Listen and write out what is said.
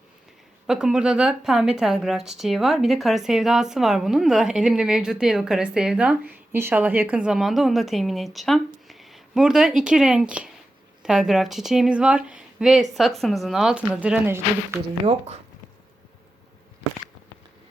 Bakın burada da pembe telgraf çiçeği var. Bir de kara sevdası var bunun da. Elimde mevcut değil o kara sevda. İnşallah yakın zamanda onu da temin edeceğim. Burada iki renk telgraf çiçeğimiz var. Ve saksımızın altında drenaj delikleri yok.